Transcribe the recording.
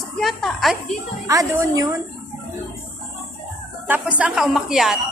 Yata. Ay, doon yun. Tapos saan ka umakyat?